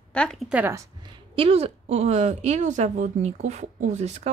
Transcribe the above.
Tak? I teraz, ilu zawodników uzyska